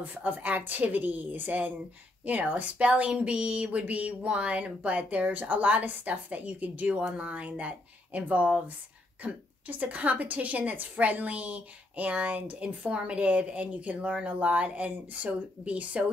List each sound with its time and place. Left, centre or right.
0.0 s a woman's voice: right